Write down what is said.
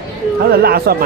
它的辣算蛮。